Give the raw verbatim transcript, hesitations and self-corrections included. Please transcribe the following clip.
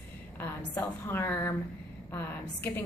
um, self-harm, um, skipping.